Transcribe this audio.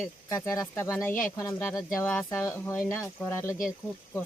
কাঁচা রাস্তা বানাইয়া এখন আমরা যাওয়া আসা হয় না, করার লেগে খুব কষ্ট।